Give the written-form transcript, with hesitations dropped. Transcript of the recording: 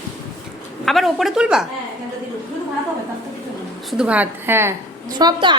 আবার ওপরে তুলবা? শুধু ভাত। হ্যাঁ, সব তো।